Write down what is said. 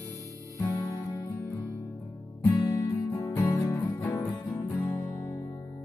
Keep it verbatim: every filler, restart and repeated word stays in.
(no speech)